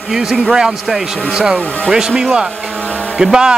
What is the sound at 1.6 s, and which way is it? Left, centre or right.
Speech, left.